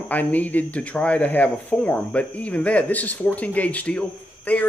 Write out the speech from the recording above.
I needed to try to have a form, but even that, this is 14 gauge steel, very